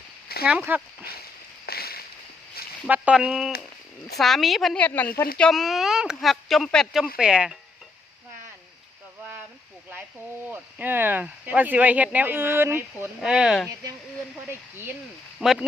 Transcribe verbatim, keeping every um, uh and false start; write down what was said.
งามคัก บัดตอนสามีเพิ่นเฮ็ดนั่นเพิ่นจมคักจมเป็ดจมแปร ว่าอั่นก็ว่ามันปลูกหลายโพด เออ ว่าสิไว้เฮ็ดแนวอื่น ไม่ผล เออ เฮ็ดอย่างอื่นพอได้กิน หมด